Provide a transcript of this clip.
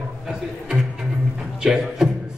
That's it. Jay?